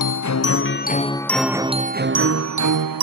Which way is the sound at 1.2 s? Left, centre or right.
Centre.